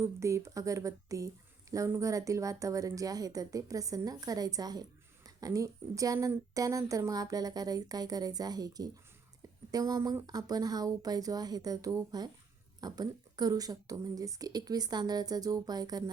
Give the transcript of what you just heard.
धूपदीप, अगरबत्ती लावून घरातील वातावरण जे आहे तर ते प्रसन्न करायचं आहे. आणि त्यानंतर मग आपल्याला काय करायचं आहे की तेव्हा मग आपण हा उपाय जो आहे तर तो उपाय आपण करू शकतो. म्हणजेच की 21 तांदळाचा जो उपाय करणार.